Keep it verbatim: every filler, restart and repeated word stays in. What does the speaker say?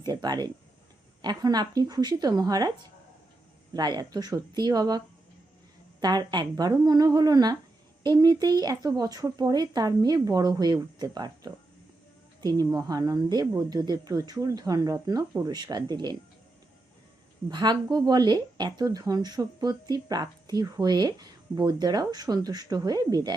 পারেন। এখন আপনি খুশি তো মহারাজ? রাজা তো সত্যিই অবাক। তার একবারও মনে হলো না এমনিতেই এত বছর পরে তার মেয়ে বড় হয়ে উঠতে পারত। তিনি মহানন্দে বৌদ্ধদের প্রচুর ধনরত্ন পুরস্কার দিলেন। ভাগ্য বলে এত ধন সম্পত্তি প্রাপ্তি হয়ে বৌদ্ধরাও সন্তুষ্ট হয়ে বিদায়।